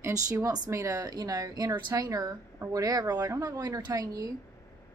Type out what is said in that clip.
And she wants me to, you know, entertain her or whatever. Like, I'm not going to entertain you.